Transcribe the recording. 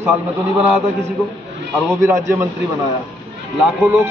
साल में तो नहीं बनाया था किसी को, और वो भी राज्य मंत्री बनाया। लाखों लोग।